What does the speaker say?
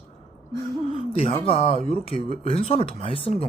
근데 야가 이렇게 왼손을 더 많이 쓰는 경우.